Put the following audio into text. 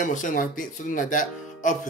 Or something like that up.